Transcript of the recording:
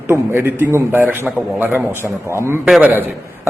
എഡിറ്റിംഗും ഡയറക്ഷനൊക്കെ വളരെ മോശമാണ് കേട്ടോ. അമ്പേ പരാജയം.